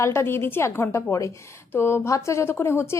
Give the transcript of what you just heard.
ডালটা দিয়ে দিচ্ছি 1 ঘন্টা পরে। তো ভাতটা যতক্ষণে হচ্ছে।